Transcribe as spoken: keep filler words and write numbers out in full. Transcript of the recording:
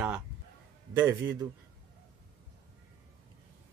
Devido.